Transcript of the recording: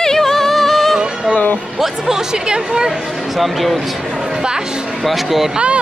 There you are! Hello. What's the photo shoot again for? Sam Jones. Flash? Flash Gordon.